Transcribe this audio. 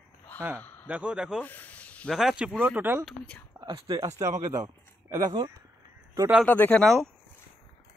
হ্যাঁ দেখো দেখো, দেখা যাচ্ছে পুরো টোটাল। আস্তে আস্তে আমাকে দাও, দেখো টোটালটা দেখে নাও।